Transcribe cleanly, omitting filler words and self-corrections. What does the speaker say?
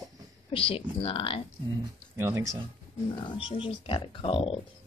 She's not. You don't think so? No, she's just got a cold.